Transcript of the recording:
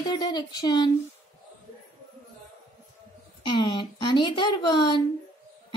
Another direction and another one.